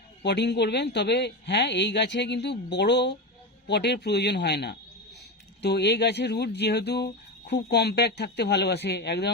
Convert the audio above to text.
Potting করবেন। তবে হ্যাঁ, এই গাছে কিন্তু বড় পটের প্রয়োজন হয় না। তো এই গাছের রুট যেহেতু খুব কম্প্যাক্ট থাকতে ভালোবাসে, একদম।